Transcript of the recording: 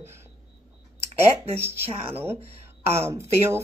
At this channel, feel